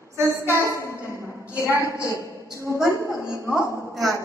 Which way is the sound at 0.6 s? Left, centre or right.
Left.